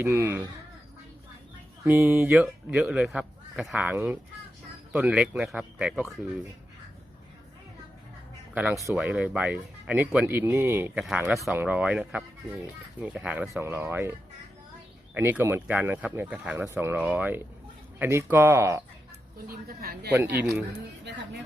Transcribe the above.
ม มีเยอะเยอะเลยครับ กระถาง ต้นเล็กนะครับ แต่ก็คือ กำลังสวยเลยใบ อันนี้กวนอิมนี่กระถางละ200นะครับ นี่กระถางละ200อันนี้ก็เหมือนกันนะครับเนี่ยกระถางละ200อันนี้ก็ กวนอิมกระถางใหญ่ กวนอิม ไปทำแม่